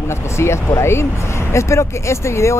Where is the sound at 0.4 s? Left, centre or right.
Left.